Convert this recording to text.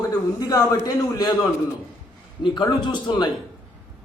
ఒకటి ఉంది కాబట్టే నువ్వు లేదు అంటున్నావు. నీ కళ్ళు చూస్తున్నాయి.